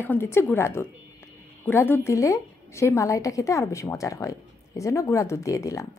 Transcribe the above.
এখন দিচ্ছি গুঁড়া দুধ। গুঁড়া দুধ দিলে সেই মালাইটা খেতে আরও বেশি মজার হয়, এই জন্য গুঁড়া দুধ দিয়ে দিলাম।